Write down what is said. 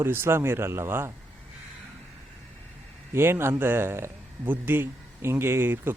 இஸ்லாமியர் அல்லவா? ஏன் அந்த புத்தி இங்கே இருக்க?